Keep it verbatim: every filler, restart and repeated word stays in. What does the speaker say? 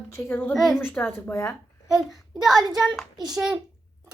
Çekeriz. O da Evet. büyümüştü artık bayağı. Evet. Bir de Alican şey.